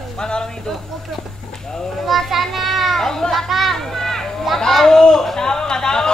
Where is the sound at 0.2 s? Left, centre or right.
Left.